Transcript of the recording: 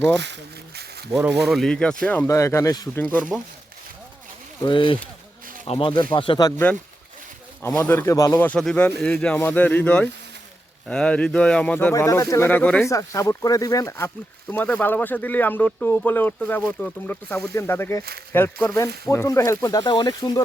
বড় বড় লিক আছে, আমরা এখানে শুটিং করব। তো এই আমাদের পাশে থাকবেন, আমাদেরকে ভালোবাসা দিবেন। এই যে আমাদের হৃদয়, হ্যাঁ হৃদয় আমাদের ভালো ক্যামেরা করে। সাপোর্ট করে দিবেন। তোমাদের ভালোবাসা দিলে আমরা একটু উপরে উঠতে যাবো, তো তোমরা একটু সাপোর্ট দিন, দাদাকে হেল্প করবেন, প্রচন্ড হেল্প করবেন। দাদা অনেক সুন্দর।